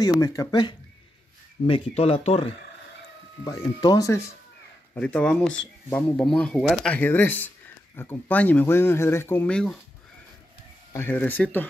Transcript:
Me escapé, me quitó la torre. Entonces, ahorita vamos a jugar ajedrez. Acompáñenme, jueguen ajedrez conmigo. Ajedrecito.